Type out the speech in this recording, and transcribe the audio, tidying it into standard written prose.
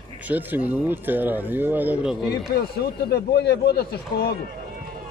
4 minute, Aran, i ova je dobra borba. Stipe, jel se u tebe bolje boda sa špagom?